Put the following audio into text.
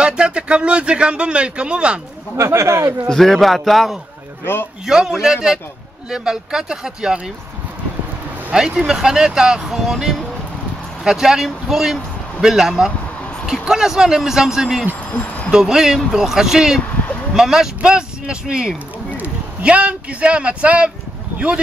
ואתם תקבלו את זה גם במייל כמובן. זה יהיה באתר? יום הולדת למלכת החטיארים. הייתי מכנה את האחרונים חטיארים דבורים. ולמה? כי כל הזמן הם מזמזמים, דוברים ורוחשים, ממש בז משמיעים. ים, כי זה המצב, יהודי.